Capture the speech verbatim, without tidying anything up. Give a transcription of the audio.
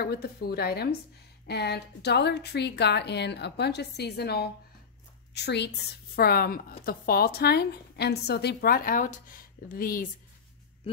With the food items, and Dollar Tree got in a bunch of seasonal treats from the fall time, and so they brought out these.